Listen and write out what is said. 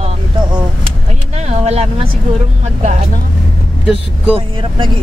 Dito, oh. Ayun na, wala naman sigurong mag ano. Diyos ko. Mahirap nag.